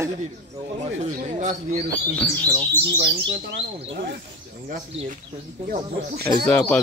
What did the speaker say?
Não gasta dinheiro com ficha não, porque não vai não canta lá não, velho. Não gasta dinheiro com coisa não canta lá não. É isso aí, rapaziada.